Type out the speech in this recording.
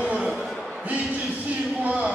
25 anos.